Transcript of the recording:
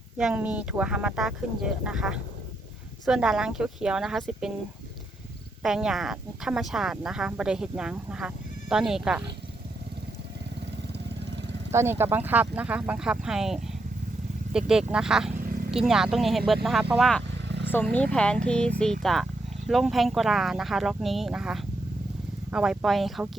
ยังมีถั่วฮามาต้าขึ้นเยอะนะคะ ส่วนด้านล่างเขียวๆนะคะสิเป็นแปลงหญ้าธรรมชาตินะคะบ่ได้เฮ็ดหยังนะคะ ตอนนี้ก็บังคับนะคะ บังคับให้เด็กๆนะคะ กินหญ้าตรงนี้ให้เบิดนะคะ เพราะว่าสมมีแผนที่สิจะลงแพงกวานะคะล็อกนี้นะคะ เอาไว้ปล่อยให้เขากิน